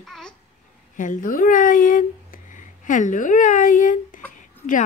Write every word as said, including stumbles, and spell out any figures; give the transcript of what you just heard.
Hello Ryan, hello Ryan.